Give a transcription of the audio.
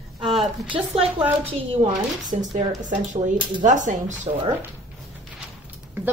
Just like Laojiyuan, since they're essentially the same store, the